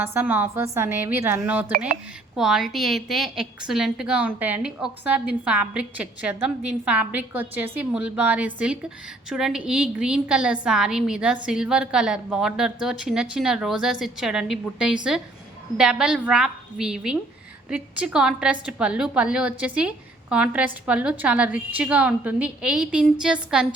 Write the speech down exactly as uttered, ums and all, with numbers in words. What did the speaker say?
మాసం ఆఫర్స్ అనేవి రన్ అవుతున్నాయి. క్వాలిటీ అయితే ఎక్సలెంట్గా ఉంటాయండి. ఒకసారి దీని ఫ్యాబ్రిక్ చెక్ చేద్దాం. దీని ఫ్యాబ్రిక్ వచ్చేసి ముల్బారీ సిల్క్. చూడండి, ఈ గ్రీన్ కలర్ శారీ మీద సిల్వర్ కలర్ బార్డర్తో చిన్న చిన్న రోజెస్ ఇచ్చాడండి, బుట్టైస్, double warp weaving, rich contrast పళ్ళు. పళ్ళు వచ్చేసి కాంట్రాస్ట్ పళ్ళు, చాలా రిచ్గా ఉంటుంది. Eight inches Kanchi.